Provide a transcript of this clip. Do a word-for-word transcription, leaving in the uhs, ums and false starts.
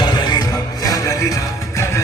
కదలిరా కదలిరా.